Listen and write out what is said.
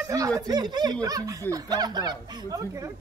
See wetin dey. Calm down. See wetin dey.